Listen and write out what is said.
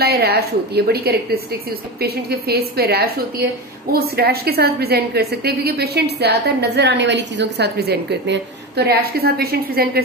Rash होती है, बड़ी कैरेक्टरिस्टिक्स है, उसके पेशेंट के फेस पे रैश होती है, वो उस रैश के साथ प्रेजेंट कर सकते हैं, क्योंकि पेशेंट ज्यादातर नजर आने वाली चीजों के साथ प्रेजेंट करते हैं, तो रैश के साथ पेशेंट प्रेजेंट कर।